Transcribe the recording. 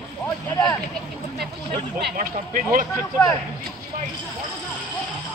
Pojď, máš tam 5 holek před sebou. Musíš s nima jít.